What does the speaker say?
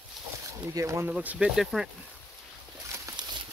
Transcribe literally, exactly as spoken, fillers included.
You get one that looks a bit different.